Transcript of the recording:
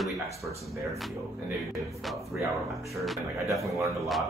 Really experts in their field, and they would give about 3-hour lectures. And like I definitely learned a lot.